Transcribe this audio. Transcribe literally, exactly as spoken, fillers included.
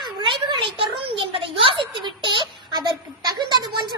விளைவுகளை தரும் என்பதை யோசித்துவிட்டு அதற்கு தகுந்தது போன்ற.